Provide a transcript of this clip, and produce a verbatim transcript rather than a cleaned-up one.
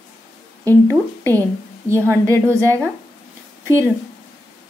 into ten, ये hundred हो जाएगा। फिर।